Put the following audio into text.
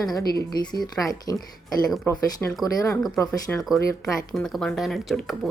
ആണെങ്കിൽ DTDC tracking, അല്ലെങ്കിൽ professional courier ആണെങ്കിൽ professional courier tracking എന്നൊക്കെ പറഞ്ഞിട്ട് അങ്ങനെ അടിച്ചു കൊടുക്കുക.